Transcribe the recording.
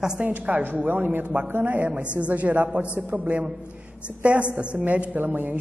Castanha de caju é um alimento bacana? É, mas se exagerar pode ser problema. Você testa, você mede pela manhã em